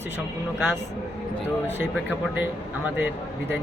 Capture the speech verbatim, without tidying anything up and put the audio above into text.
সম্পূর্ণ কাজ। তো সেই প্রেক্ষাপটে আমাদের বিদায়।